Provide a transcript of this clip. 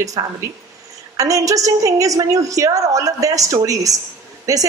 Family. And the interesting thing is, when you hear all of their stories, they say